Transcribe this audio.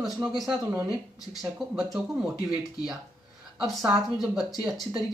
वचनों के साथ उन्होंने शिक्षक को, बच्चों को मोटिवेट किया। अब साथ में जब बच्चे अच्छी तरीके